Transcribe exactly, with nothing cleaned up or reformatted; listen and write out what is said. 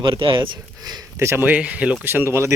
भरती आहे आज, त्याच्यामुळे हे लोकेशन तुम्हाला.